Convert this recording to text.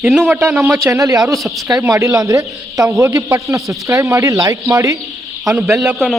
ಇನ್ನೂ ಮಟ್ಟ ನಮ್ಮ ಚಾನಲ್ ಯಾರೂ ಸಬ್ಸ್ಕ್ರೈಬ್ ಮಾಡಿಲ್ಲ ಅಂದರೆ ತಾವು ಹೋಗಿ ಪಟ್ನ ಸಬ್ಸ್ಕ್ರೈಬ್ ಮಾಡಿ, ಲೈಕ್ ಮಾಡಿ, ಅನ್ನು ಬೆಲ್ ಐಕಾನ್.